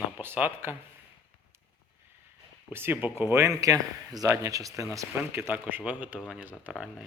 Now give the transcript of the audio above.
Посадка. Усі боковинки, задня частина спинки також виготовлені з натуральної.